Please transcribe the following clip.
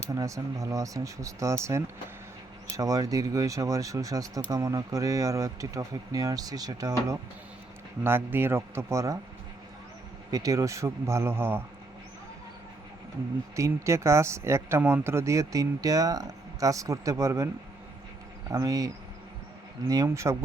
এখানে আছেন, ভালো আছেন, সুস্থ আছেন। সবার দীর্ঘই, সবার সুস্বাস্থ্য কামনা করে আরও একটি টপিক নিয়ে আসছি, সেটা হলো নাক দিয়ে রক্ত পড়া, পেটের অসুখ ভালো হওয়া। তিনটে কাজ একটা মন্ত্র দিয়ে তিনটা কাজ করতে পারবেন। আমি নিয়ম সব।